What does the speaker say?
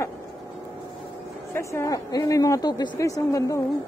Shasha. Ayun, may mga two-piece guys. Ang ganda oh.